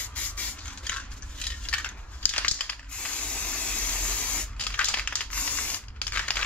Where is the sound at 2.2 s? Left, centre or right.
Left.